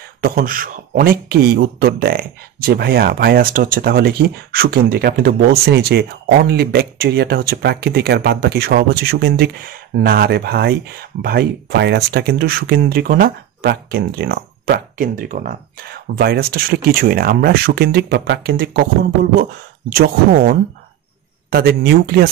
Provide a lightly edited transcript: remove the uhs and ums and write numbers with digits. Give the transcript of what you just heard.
তখন অনেককেই উত্তর দেয় যে ভাইয়া ভাইরাসটা হচ্ছে তাহলে কি সুকেন্দ্রিক, আপনি তো বলছেনই যে অনলি ব্যাকটেরিয়াটা হচ্ছে প্রাকৃতিক আর বাদ বাকি সব হচ্ছে সুকেন্দ্রিক। না রে ভাই, ভাই ভাইরাসটা কিন্তু সুকেন্দ্রিকও না, প্রাককেন্দ্রিকও না, ভাইরাসটা আসলে কিছুই না। আমরা সুকেন্দ্রিক বা প্রাককেন্দ্রিক কখন বলবো? যখন তাদের নিউক্লিয়াস।